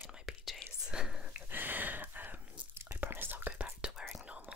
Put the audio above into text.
In my PJs. um, I promise I'll go back to wearing normal.